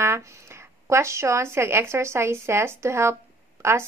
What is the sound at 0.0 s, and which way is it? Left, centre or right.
A woman's voice, right.